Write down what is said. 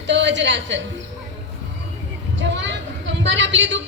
वज्रासन. जेव्हा कंबर आपली दुखते.